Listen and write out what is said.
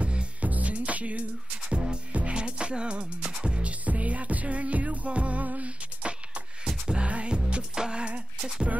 Since you had some, just say I turn you on. Light the fire that's burning.